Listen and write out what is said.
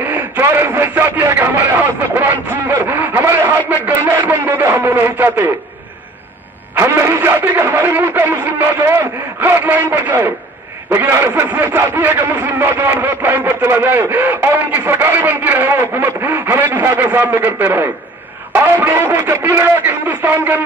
जो आरएसएस चाहती है कि हमारे हाथ से कुरान छीनकर हमारे हाथ में ग्रेनेड बम दे दे, हम वो नहीं चाहते। हम नहीं चाहते कि हमारे मुल्क का मुस्लिम नौजवान गलत लाइन पर जाए, लेकिन आरएसएस ये चाहती है कि मुस्लिम नौजवान गलत लाइन पर चला जाए और उनकी सरकारें बनती रहे, वो हुकूमत हमें दिखाकर सामने करते रहे। आप लोगों को जब भी लगा कि हिंदुस्तान के।